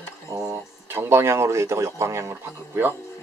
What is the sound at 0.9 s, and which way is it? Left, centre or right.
Speech, right.